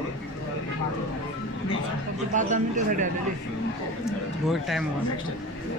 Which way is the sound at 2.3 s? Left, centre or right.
Right.